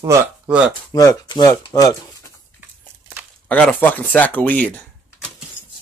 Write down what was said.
Look, look, look, look, look. I got a fucking sack of weed.